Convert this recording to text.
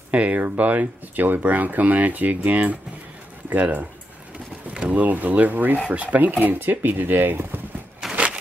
Hey everybody, it's Joey Brown coming at you again. Got a little delivery for Spanky and Tippy today.